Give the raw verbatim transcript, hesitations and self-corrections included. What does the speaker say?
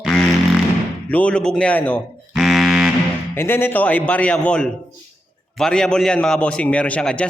Lulubog na yan, oh. And then ito ay variable. Variable yan mga bossing. Meron siyang adjust.